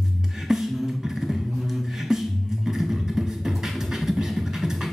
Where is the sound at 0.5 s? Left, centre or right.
Centre.